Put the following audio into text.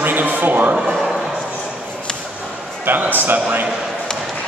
Ring of four. Balance that ring.